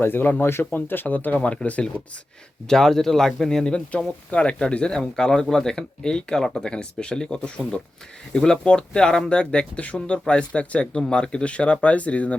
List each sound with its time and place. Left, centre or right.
0.0 s speech: left
1.0 s speech: left
2.6 s speech: centre; by 12.4 s left